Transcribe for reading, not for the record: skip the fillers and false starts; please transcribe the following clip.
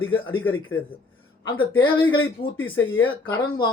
அதிகரிக்கிறது. அந்த தேவைகளை பூர்த்தி செய்ய கடன்.